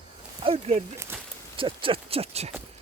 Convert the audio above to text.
아르르, 짜짜짜짜.